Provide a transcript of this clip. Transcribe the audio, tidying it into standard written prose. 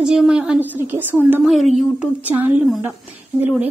സജീവമായ അനുശ്രീക്ക് സ്വന്തമായ ഒരു യൂട്യൂബ് ചാനലുമുണ്ട്. ഇതിലൂടെ